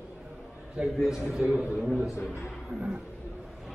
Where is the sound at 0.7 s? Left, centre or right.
Centre.